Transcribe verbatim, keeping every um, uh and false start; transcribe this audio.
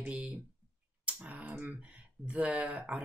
Maybe um, the, I